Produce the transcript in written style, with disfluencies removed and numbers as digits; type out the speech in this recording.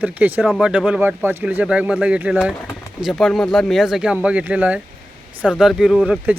तर केशर आंबा डबल बाट 5 किलोच्या बॅगमधला घेतलेला आहे. जपानमधला मियाझाकी आंबा घेतलेला आहे. सरदार पेरू रक्त.